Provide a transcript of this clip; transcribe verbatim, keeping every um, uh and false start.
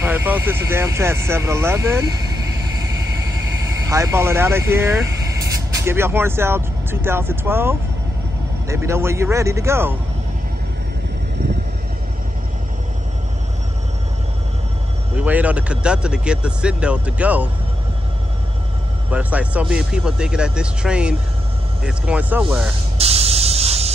All right, folks, this is Amtrak seven eleven. Highball it out of here. Give me a horn sound two thousand twelve. Let me know when you're ready to go. We wait on the conductor to get the signal to go. But it's like so many people thinking that this train is going somewhere.